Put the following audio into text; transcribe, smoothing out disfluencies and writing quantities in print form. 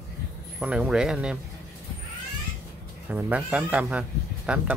Con này cũng rẻ anh em. Thì mình bán 800 ha, 800.